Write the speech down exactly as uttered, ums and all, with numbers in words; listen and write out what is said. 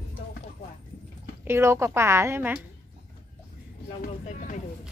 โลกว่า อีกโลกว่าๆใช่ไหม ลองลอง search เข้าไปดู